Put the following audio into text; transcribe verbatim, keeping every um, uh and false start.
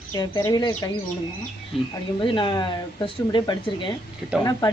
பிறவில கை ஊனம். அப்படிங்கும்போது நான் ப்ளஸ் டூ மட்டும் படிச்சிருக்கேன். ஆனால்.